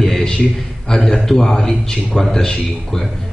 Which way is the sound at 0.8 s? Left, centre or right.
Centre.